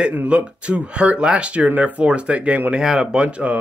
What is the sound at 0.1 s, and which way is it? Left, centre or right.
Speech, centre.